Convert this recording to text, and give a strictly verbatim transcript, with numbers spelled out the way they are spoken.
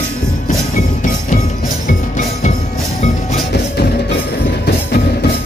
(no speech)